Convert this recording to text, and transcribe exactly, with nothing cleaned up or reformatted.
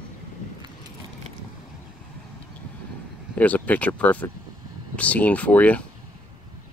There's a picture perfect scene for you.